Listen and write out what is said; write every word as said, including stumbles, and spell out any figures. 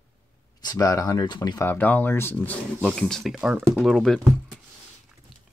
It's about a hundred twenty-five dollars, and look into the art a little bit.